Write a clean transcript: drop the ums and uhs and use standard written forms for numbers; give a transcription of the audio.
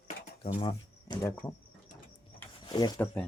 তোমার দেখো এই একটা প্যান্ট।